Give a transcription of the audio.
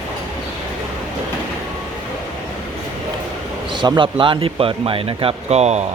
สำหรับร้านที่เปิดใหม่นะครับก็